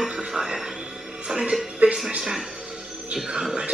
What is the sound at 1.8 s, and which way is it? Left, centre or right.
Music, right.